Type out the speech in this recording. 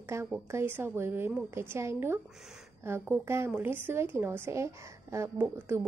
Cao của cây so với một cái chai nước Coca 1,5 lít thì nó sẽ từ.